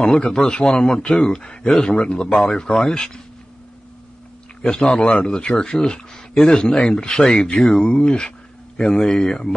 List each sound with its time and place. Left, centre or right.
0.0 s a man's voice: centre
4.6 s a man's voice: left